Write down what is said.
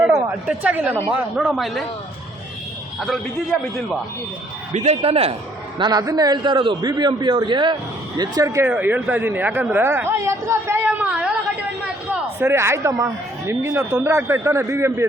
ನೋಡಮ್ಮ, ಟಚ್ ಆಗಿಲ್ಲ ನಮ್ಮ. ನೋಡಮ್ಮ ಇಲ್ಲಿ, ಅದ್ರಲ್ಲಿ ಬಿದ್ದಿದ್ಯಾ ಬಿದ್ದಿಲ್ವಾ? ಬಿದ್ದೈತಾನೆ. ನಾನು ಅದನ್ನೇ ಹೇಳ್ತಾ ಇರೋದು, BBMP ಅವ್ರಿಗೆ ಎಚ್ಚರಿಕೆ ಹೇಳ್ತಾ ಇದ್ದೀನಿ. ಯಾಕಂದ್ರೆ ಸರಿ ಆಯ್ತಮ್ಮ, ನಿಮ್ಗಿಂತ ತೊಂದರೆ ಆಗ್ತಾ ಇತ್ತಾನೆ BBMP.